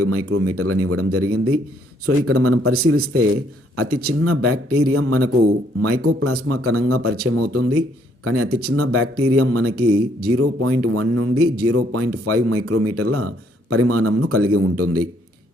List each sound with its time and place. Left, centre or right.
0.0 s speech: right